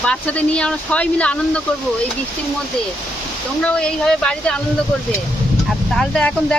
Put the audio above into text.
বাচ্চাদের নিয়ে আমরা সবাই মিলে আনন্দ করব এই বৃষ্টির মধ্যে। তোমরাও এইভাবে বাড়িতে আনন্দ করবে। আর তালটা এখন।